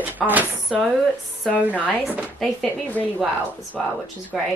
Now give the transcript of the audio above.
Are so, so nice. They fit me really well as well, which is great.